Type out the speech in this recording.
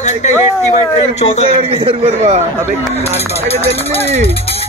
घंटे लेट थी भाई ट्रेन, 14 घंटे। जरूरत बा। अबे जल्दी।